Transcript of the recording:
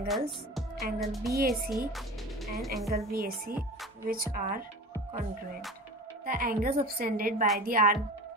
Angles, angle BAC and angle BAC, which are congruent. The angle subtended by the arc.